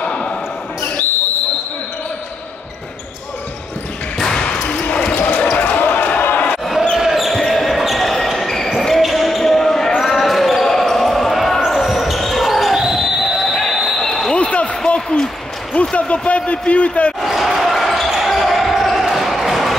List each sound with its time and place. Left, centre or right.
0.0 s basketball bounce: centre
4.2 s basketball bounce: centre
5.1 s basketball bounce: left
7.0 s basketball bounce: centre
14.3 s basketball bounce: left
15.0 s a sound: centre
15.7 s basketball bounce: left
17.2 s basketball bounce: centre